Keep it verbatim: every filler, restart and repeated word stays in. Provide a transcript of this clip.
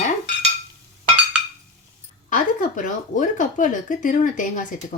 அதுக்கப்புறம் ஒரு கப்பு அளவுக்கு திருவண தேங்காய் சேர்த்துக்கோங்க.